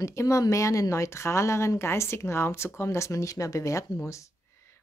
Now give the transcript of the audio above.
Und immer mehr in einen neutraleren geistigen Raum zu kommen, dass man nicht mehr bewerten muss.